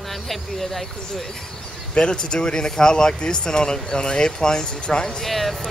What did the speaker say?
I'm happy that I could do it. Better to do it in a car like this than on airplanes and trains? Yeah, for